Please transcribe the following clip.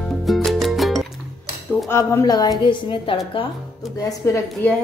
तो अब हम लगाएंगे इसमें तड़का। तो गैस पे रख दिया है।